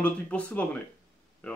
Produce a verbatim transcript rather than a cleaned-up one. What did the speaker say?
Do té posilovny. Jo.